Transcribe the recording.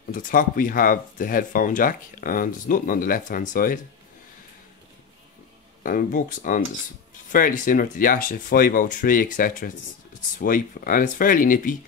On the top we have the headphone jack, and there's nothing on the left hand side. And it works on this fairly similar to the Asha 503, etc. It's swipe, and it's fairly nippy.